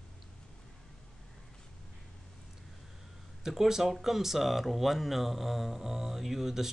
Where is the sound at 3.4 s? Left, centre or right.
Centre.